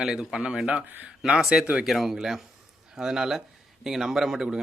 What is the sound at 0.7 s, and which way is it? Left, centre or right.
Speech, right.